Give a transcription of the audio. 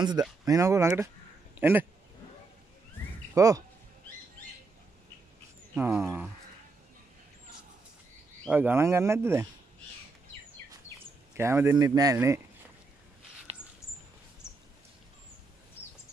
හංසදා මෙහෙනකෝ ළඟට එන්න. කෝ? ආ. ඔය ගණන් ගන්න නැද්ද දැන්? කෑම දෙන්නෙත් නෑනේ නේ.